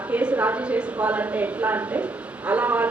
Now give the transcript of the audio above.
Case రాజీ చేసుకోవాలంటే ఎట్లా అంటే అలా వాళ్ళు.